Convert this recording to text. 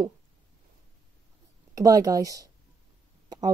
Goodbye, guys.